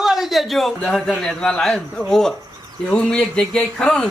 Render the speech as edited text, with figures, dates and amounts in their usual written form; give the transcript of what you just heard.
વાળી દેજો. 10,000 વેચવા લાવ્યો ને. ઓવે. એવું હું એક જગ્યાએ ખરો ને.